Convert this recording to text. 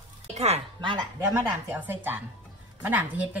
ค่ะ มาละ เดี๋ยวมาดามสิเอาใส่จาน มาดามสิเฮ็ดจั